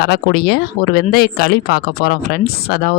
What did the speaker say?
தரக்கூடிய ஒரு வெந்தயக்களி பார்க்க போகிறோம் ஃப்ரெண்ட்ஸ். அதாவது